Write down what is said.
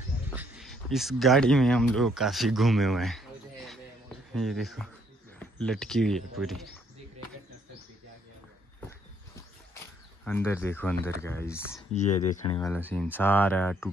इस गाड़ी में हम लोग काफ़ी घूमे हुए हैं। ये देखो लटकी हुई है पूरी। अंदर देखो, अंदर गाइस ये देखने वाला सीन सारा।